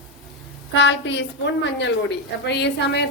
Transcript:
1/4 teaspoon മഞ്ഞൾപ്പൊടി. അപ്പോൾ ഈ സമയത്ത്